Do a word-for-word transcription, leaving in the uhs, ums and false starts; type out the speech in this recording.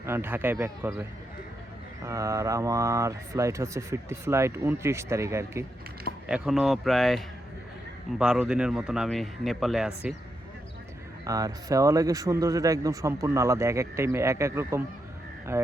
ঢাকায় ব্যাক করবে। আর আমার ফ্লাইট হচ্ছে ফিরতি ফ্লাইট উনত্রিশ তারিখ আর কি। এখনও প্রায় বারো দিনের মতন আমি নেপালে আছি। আর ফেওয়া লেকের সৌন্দর্যটা একদম সম্পূর্ণ আলাদা, এক এক টাইমে এক এক রকম।